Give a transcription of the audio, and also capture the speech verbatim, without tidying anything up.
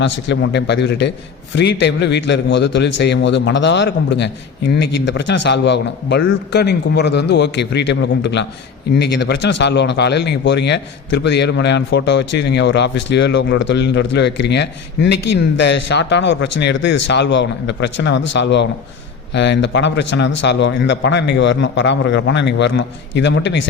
சிக்ஸ்ல மூணு time பதிவிட்டுட்டு free டைமில் வீட்டில் இருக்கும்போது, தொழில் செய்யும் போது மனதார கும்பிடுங்க. இன்றைக்கி இந்த பிரச்சனை சால்வ் ஆகணும். பல்காக நீங்கள் கும்பிட்றது வந்து ஓகே, ஃப்ரீ டைமில் கும்பிட்டுக்கலாம். இன்றைக்கி இந்த பிரச்சனை சால்வ் ஆகணும். காலையில் நீங்கள் போகிறீங்க, திருப்பதி ஏழுமலையான் ஃபோட்டோ வச்சு நீங்கள் ஒரு ஆஃபீஸ்லேயோ இல்லை உங்களோட தொழில் நிறுவனத்துலையோ வைக்கிறீங்க. இன்றைக்கி இந்த ஷார்ட்டான ஒரு பிரச்சனையை எடுத்து இது சால்வ் ஆகணும். இந்த பிரச்சனை வந்து சால்வ் ஆகணும். இந்த பண பிரச்சனை வந்து சால்வ் ஆகணும். இந்த பணம் இன்றைக்கி வரணும், வராமல் இருக்கிற பணம் இன்றைக்கி வரணும். இதை மட்டும் நீங்கள்.